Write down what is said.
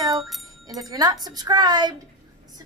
And if you're not subscribed,